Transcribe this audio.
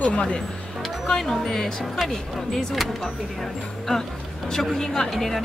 まで深いので、しっかり冷蔵庫が入れられ、食品が入れられ。